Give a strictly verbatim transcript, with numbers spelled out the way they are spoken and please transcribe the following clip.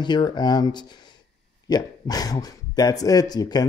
Here, and yeah, that's it. You can.